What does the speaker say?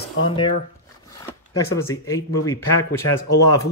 On there. Next up is the 8 movie pack, which has a lot of